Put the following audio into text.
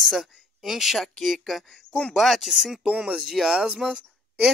Enxaqueca, combate sintomas de asma e